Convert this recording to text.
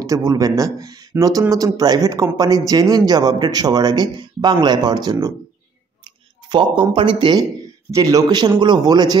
করতে ভুলবেন না নতুন নতুন প্রাইভেট কোম্পানির genuine job update সবার আগে বাংলায় পাওয়ার জন্য। ফগ কোম্পানিতে যে লোকেশনগুলো বলেছে।